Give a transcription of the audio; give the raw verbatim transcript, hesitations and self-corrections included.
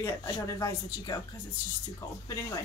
I don't advise that you go because it's just too cold. But anyway.